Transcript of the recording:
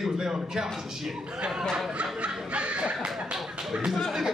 He was laying on the couch and shit. But he was thinking.